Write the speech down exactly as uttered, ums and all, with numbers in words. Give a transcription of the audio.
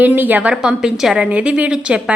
వీడిని ఎవరు పంపించారనేది వీడు చెప్పాడు.